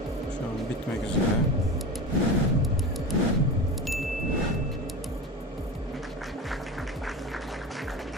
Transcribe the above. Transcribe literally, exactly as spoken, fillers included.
Şu an bitmek üzere.